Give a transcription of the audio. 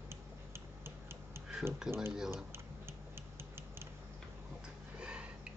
Щеткой наделаем. Вот.